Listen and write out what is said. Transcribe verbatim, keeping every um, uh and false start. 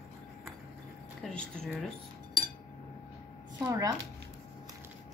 Karıştırıyoruz. Sonra